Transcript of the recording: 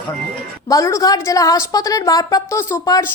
বালুরঘাট জেলা হাসপাতালের ভারপ্রাপ্ত সুপার।